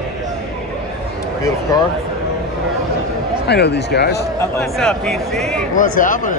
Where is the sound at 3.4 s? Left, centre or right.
Left.